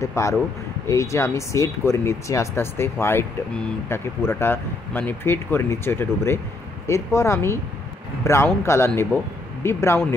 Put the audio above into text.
পারো। এই যে আমি সেট করে নিচ্ছি আস্তে আস্তে, হোয়াইটটাকে পুরোটা মানে ফেড করে নিচ্ছি ওইটার উপরে। এরপর আমি ব্রাউন কালার নেব, ডিপ ব্রাউন।